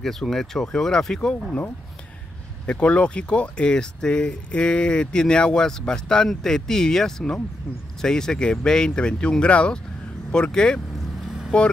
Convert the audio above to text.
Que es un hecho geográfico, ¿no? Ecológico, tiene aguas bastante tibias, ¿no? Se dice que 20, 21 grados. ¿Por qué?